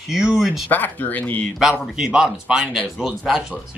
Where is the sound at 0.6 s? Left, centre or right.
Left.